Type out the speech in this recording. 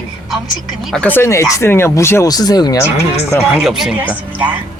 범칙금이 아까 써있는 HD는 그냥 무시하고 쓰세요 그냥. 그냥 관계 없으니까. 연결되었습니다.